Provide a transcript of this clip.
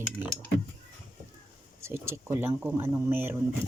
So, i-check ko lang kung anong meron dito.